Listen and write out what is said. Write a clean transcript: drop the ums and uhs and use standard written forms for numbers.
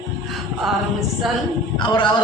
ஆரம்பிச்சான். அவர்.